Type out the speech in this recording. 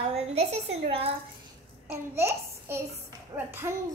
And this is Cinderella, and this is Rapunzel.